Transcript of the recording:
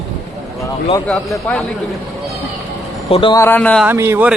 Blog आपले पाहिले नाही तुम्ही? फोटो मारा ना आम्ही वर.